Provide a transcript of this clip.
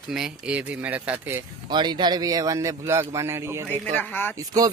में ये भी मेरे साथ है और इधर भी ये बंदे व्लॉग बना रही है, देखो इसको।